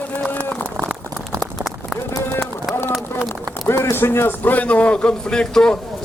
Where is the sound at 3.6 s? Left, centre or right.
Left.